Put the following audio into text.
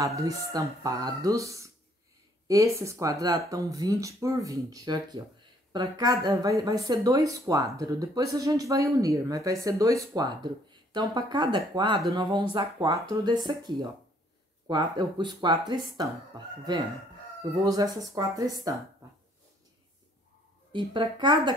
Estampados. Esses quadrados estão 20 por 20, aqui, ó. Para cada, vai ser dois quadros, depois a gente vai unir, mas vai ser dois quadros. Então, para cada quadro, nós vamos usar quatro desse aqui, ó. Quatro, eu pus quatro estampas, tá vendo? Eu vou usar essas quatro estampas. E para cada